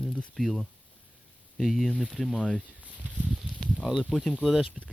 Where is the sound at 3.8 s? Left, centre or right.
Centre.